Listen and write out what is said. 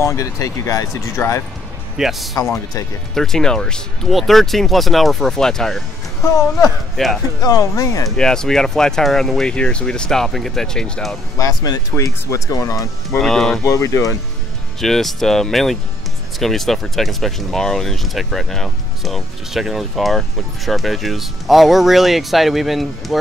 Long did it take you guys? Did you drive? Yes. How long did it take you? 13 hours. Well, 13 plus an hour for a flat tire. Oh no. Yeah. Oh man. Yeah, so we got a flat tire on the way here, so we had to stop and get that changed out. Last minute tweaks, what's going on? What are we doing? What are we doing? Just mainly it's gonna be stuff for tech inspection tomorrow and engine tech right now. So just checking over the car, looking for sharp edges. Oh, we're really excited. We're